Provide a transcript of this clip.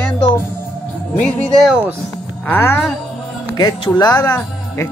Viendo mis videos. Ah, qué chulada.